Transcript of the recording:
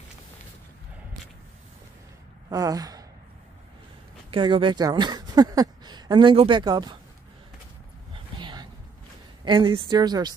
Gotta go back down and then go back up. Man. And these stairs are